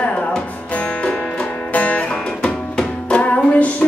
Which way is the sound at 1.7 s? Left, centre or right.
Left.